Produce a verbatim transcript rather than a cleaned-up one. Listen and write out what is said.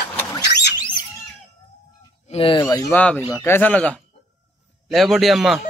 ए भाई वाह भाई वाह, कैसा लगा? ले बड़ी अम्मा।